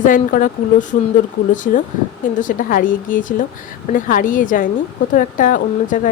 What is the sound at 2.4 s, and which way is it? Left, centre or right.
Speech, left.